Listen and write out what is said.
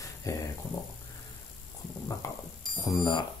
このなんか、こんな。